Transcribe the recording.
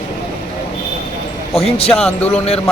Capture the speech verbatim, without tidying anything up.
অহিংসা আন্দোলনের।